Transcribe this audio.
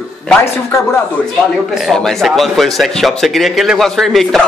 By Silvio Carburadores. Valeu, pessoal. É, mas você quando foi no sex shop, você queria aquele negócio vermelho que tava.